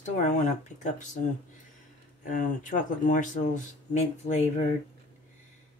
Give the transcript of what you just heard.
Store, I want to pick up some chocolate morsels, mint flavored.